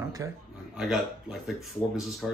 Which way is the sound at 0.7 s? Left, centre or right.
Centre.